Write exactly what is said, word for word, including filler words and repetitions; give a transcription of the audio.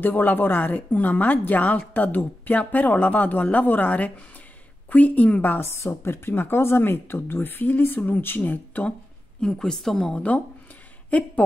Devo lavorare una maglia alta doppia, però la vado a lavorare qui in basso. Per prima cosa metto due fili sull'uncinetto in questo modo e poi